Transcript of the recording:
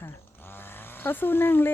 เขาสู้นั่งเล่น